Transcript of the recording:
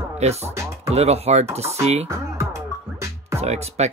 It's a little hard to see, so expect.